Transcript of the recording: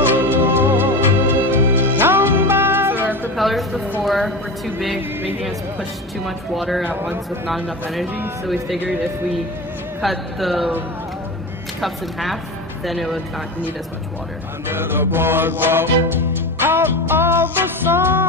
So our propellers before were too big, making us push too much water at once with not enough energy. So we figured if we cut the cups in half, then it would not need as much water. Under the boardwalk, out of the sun.